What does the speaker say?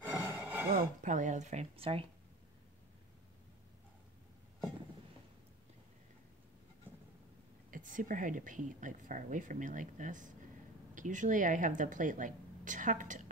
Whoa, probably out of the frame, sorry. It's super hard to paint like far away from me like this. Usually I have the plate like tucked